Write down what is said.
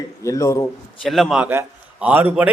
எல்லோரும் செல்லமாக ஆறுபடை.